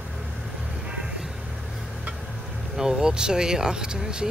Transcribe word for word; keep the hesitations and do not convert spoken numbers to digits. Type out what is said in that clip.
Een rotzooi hierachter, zie.